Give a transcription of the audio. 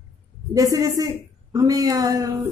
जैसे जैसे हमें।